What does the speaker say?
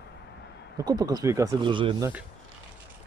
No kupę kosztuje kasę drożej jednak.